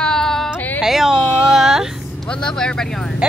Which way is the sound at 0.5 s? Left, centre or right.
Left.